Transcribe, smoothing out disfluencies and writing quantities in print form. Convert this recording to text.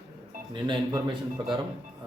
నిన్న ఇన్ఫర్మేషన్ ప్రకారం.